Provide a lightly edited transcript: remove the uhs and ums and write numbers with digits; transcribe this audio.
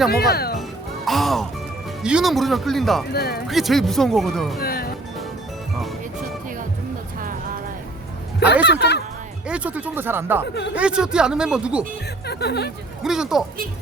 그냥 뭔가 끌려요. 아, 이유는 모르지만 끌린다. 네. 그게 제일 무서운 거거든. 네. H.O.T가 좀 더 잘 알아요. 아, H.O.T를 좀 더 잘 안다. H.O.T 아는 멤버 누구? 문희준. 문희준 또.